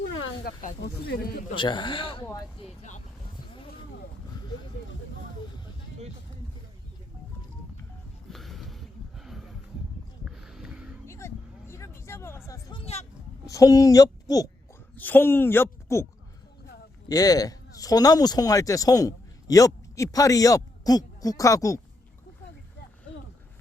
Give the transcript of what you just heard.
자. 이거 이름 잊어먹었어. 송약. 송엽국, 송엽국. 예, 소나무 송 할 때 송, 엽, 이파리 엽, 국, 국화국.